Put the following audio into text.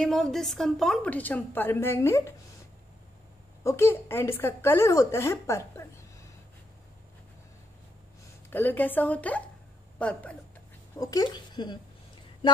Name of this compound potassium permanganate. Okay, and इसका colour होता है पर्पल। Colour कैसा होता है? पर्पल होता है। ओके।